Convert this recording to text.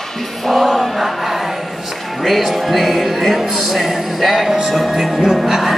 Before my eyes, razor blade lips and daggers up in your eyes.